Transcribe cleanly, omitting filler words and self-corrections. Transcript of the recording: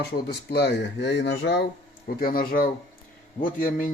Нашого дисплею. Я її нажав, от я нажав, от є меню.